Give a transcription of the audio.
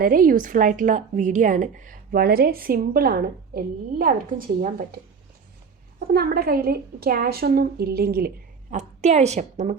വളരെ യൂസ്ഫുൾ ആയിട്ടുള്ള വീഡിയോ ആണ്. വളരെ സിമ്പിളാണ്, എല്ലാവർക്കും ചെയ്യാൻ പറ്റും. അപ്പോൾ നമ്മുടെ കയ്യിൽ ക്യാഷൊന്നും ഇല്ലെങ്കിൽ അത്യാവശ്യം നമുക്ക്.